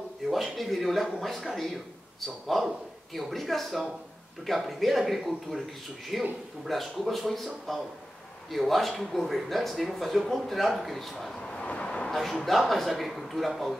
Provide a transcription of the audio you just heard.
Eu acho que deveria olhar com mais carinho. São Paulo tem obrigação, porque a primeira agricultura que surgiu no Brás Cubas foi em São Paulo. E eu acho que os governantes devem fazer o contrário do que eles fazem. Ajudar mais a agricultura paulista.